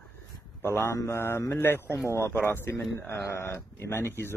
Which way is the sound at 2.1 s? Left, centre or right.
Left.